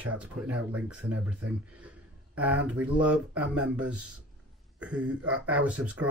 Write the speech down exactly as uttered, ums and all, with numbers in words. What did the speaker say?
Chats, putting out links and everything. And we love our members who, uh, our subscribers.